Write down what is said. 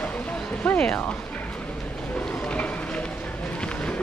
Well.